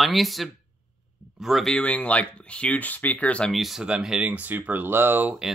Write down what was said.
I'm used to reviewing like huge speakers. I'm used to them hitting super low in